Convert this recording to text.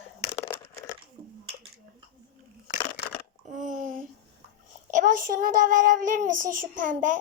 Ebo şunu da verebilir misin şu pembe?